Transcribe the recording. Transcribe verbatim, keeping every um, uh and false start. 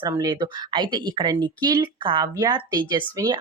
లేదు. అయితే ఇక్కడ నిఖిల్, కావ్య, తేజస్విని.